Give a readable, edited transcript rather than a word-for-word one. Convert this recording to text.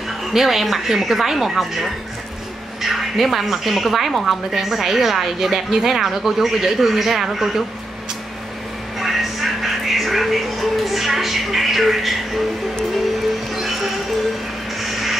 Nếu mà em mặc thêm một cái váy màu hồng nữa, nếu mà em mặc thêm một cái váy màu hồng nữa thì em có thể là đẹp như thế nào nữa cô chú, có dễ thương như thế nào nữa cô chú.